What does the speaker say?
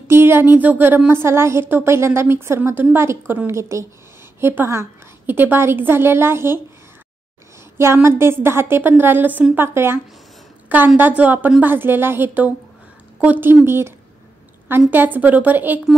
तीळ आणि जो गरम मसाला आहे तो पहिल्यांदा मिक्सरमधून बारीक करून घेते. हे पहा, इथे बारीक झालेला आहे. यामध्येच 10 ते 15 लसूण पाकळ्या, कांदा जो आपण भाजलेला आहे तो, कोथिंबीर आणि त्याचबरोबर एक